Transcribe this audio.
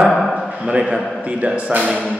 Mereka tidak saling